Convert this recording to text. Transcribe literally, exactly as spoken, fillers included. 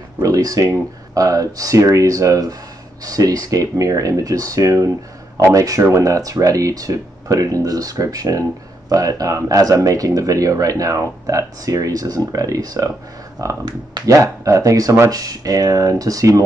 Releasing a series of cityscape mirror images soon. I'll make sure when that's ready to put it in the description, but um, as I'm making the video right now, that series isn't ready. So um, yeah, uh, thank you so much, and to see more.